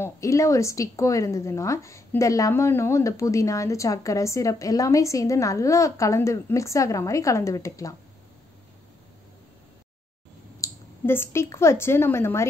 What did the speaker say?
இல்லை ஒரு ஸ்டிக்கோ இருந்ததுன்னா இந்த லெமனும் இந்த புதினா இந்த சர்க்கரை சிரப் எல்லாமே சேர்ந்து நல்லா கலந்து மிக்ஸ் ஆகுற மாதிரி கலந்து விட்டுக்கலாம். இந்த ஸ்டிக் வச்சு நம்ம இந்த மாதிரி.